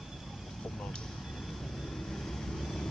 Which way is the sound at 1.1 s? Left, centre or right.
Centre.